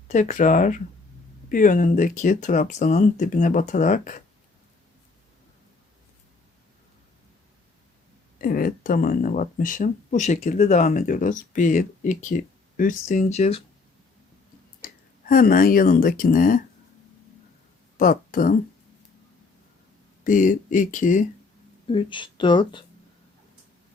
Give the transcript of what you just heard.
Tekrar bir önündeki trabzanın dibine batarak, evet, tam önüne batmışım. Bu şekilde devam ediyoruz. 1, 2, 3 zincir. Hemen yanındakine battım. 1, 2, 3, 4.